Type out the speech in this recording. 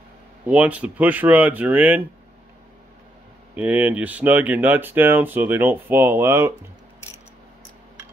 Once the push rods are in and you snug your nuts down so they don't fall out,